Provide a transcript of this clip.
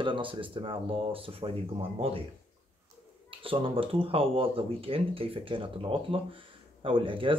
خلال نص الاستماع last Friday، الجمعة الماضية. سؤال number 2، how was the weekend؟ كيف كانت العطلة أو الأجازة؟